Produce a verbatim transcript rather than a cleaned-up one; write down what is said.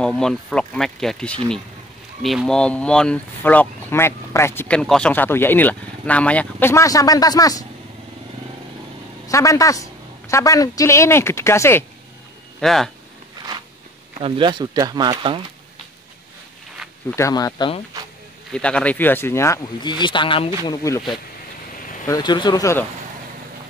Momon Vlog Max ya di sini. Ini Momon Vlog Max Fresh Chicken nol satu ya, inilah namanya. Wes Mas, sampean tas Mas. Sampean tas. Sampean cilik ini gede gase. Ya. Alhamdulillah sudah mateng. Sudah mateng. Kita akan review hasilnya. Wah, iki tanganmu ngono kuwi lho, Bet. Jurus-jurus to.